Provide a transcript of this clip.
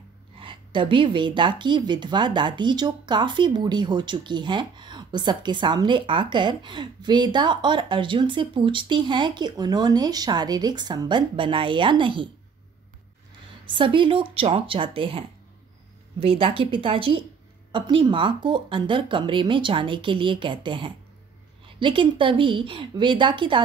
तभी वेदा की विधवा दादी, जो काफ़ी बूढ़ी हो चुकी हैं, वो सबके सामने आकर वेदा और अर्जुन से पूछती हैं कि उन्होंने शारीरिक संबंध बनाए या नहीं। सभी लोग चौंक जाते हैं। वेदा के पिताजी अपनी माँ को अंदर कमरे में जाने के लिए कहते हैं, लेकिन तभी वेदा की